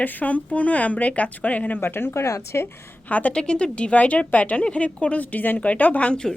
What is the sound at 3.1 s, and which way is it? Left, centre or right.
Speech, left.